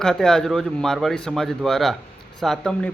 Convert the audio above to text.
ખાતે આજરોજ મારવાડી સમાજ દ્વારા સાતમની.